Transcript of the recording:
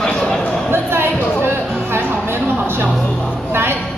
那再一个，我觉得还好，没那么好笑。来。